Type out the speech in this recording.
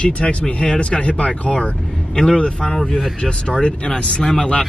She texted me, hey, I just got hit by a car. And literally the final review had just started, and I slammed my lap.